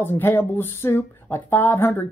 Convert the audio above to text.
Campbell's soup, like 500